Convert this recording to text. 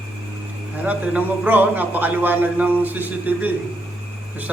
Ano, tingnan mo bro, napakaliwanag ng CCTV.